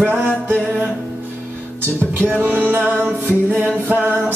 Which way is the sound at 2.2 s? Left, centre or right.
Right.